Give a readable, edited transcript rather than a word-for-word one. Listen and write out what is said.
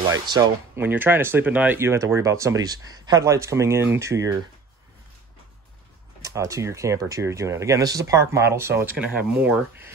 Light. So when you're trying to sleep at night, you don't have to worry about somebody's headlights coming into your camper, to your unit. Again, this is a park model, so it's going to have more.